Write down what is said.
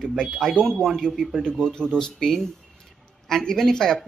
Like, I don't want you people to go through those pain. And even if I